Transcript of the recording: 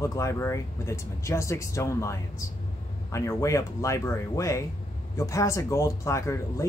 Library with its majestic stone lions. On your way up Library Way, you'll pass a gold placard.